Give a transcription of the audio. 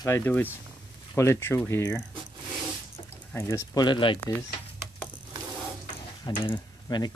What I do is pull it through here and just pull it like this, and then when it